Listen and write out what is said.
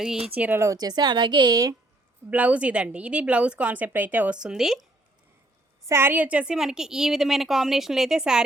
ఈ చీరలో వచ్చేసి. అలాగే బ్లౌజ్ ఇదండి. ఇది బ్లౌజ్ కాన్సెప్ట్ అయితే వస్తుంది. శారీ వచ్చేసి మనకి ఈ విధమైన కాంబినేషన్లో అయితే శారీ.